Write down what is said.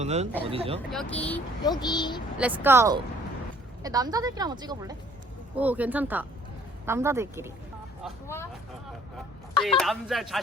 는 어디죠? 여기. 여기. Let's go. 남자들끼리 한번 찍어볼래? 오, 괜찮다. 남자들끼리. 남자.